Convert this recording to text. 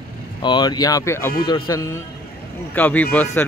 और यहाँ पे अबू दर्शन का भी बस।